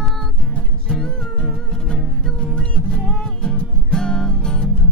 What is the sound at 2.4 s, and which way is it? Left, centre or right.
Music, left.